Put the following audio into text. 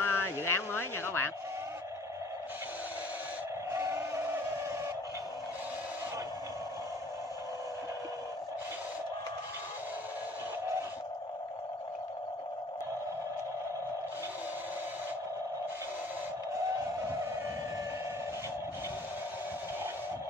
Dự án mới nha các bạn.